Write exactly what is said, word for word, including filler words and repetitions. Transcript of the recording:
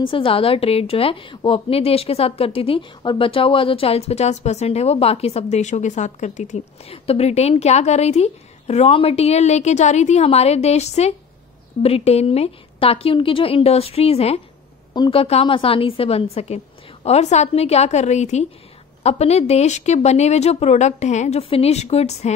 से ज़्यादा ट्रेड जो है वो अपने देश के साथ करती थी और बचा हुआ जो चालीस पचास परसेंट है वो बाकी सब देशों के साथ करती थी। तो ब्रिटेन क्या कर रही थी, रॉ मटेरियल लेके जा रही थी हमारे देश से ब्रिटेन में, ताकि उनकी जो इंडस्ट्रीज हैं उनका काम आसानी से बन सके। और साथ में क्या कर रही थी, अपने देश के बने हुए जो प्रोडक्ट हैं, जो फिनिश गुड्स हैं।